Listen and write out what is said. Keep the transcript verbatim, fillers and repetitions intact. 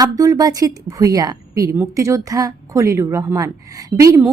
আব্দুল বাছিত ভূঁইয়া, বীর মুক্তিযোদ্ধা খলিলুর রহমান, বীর।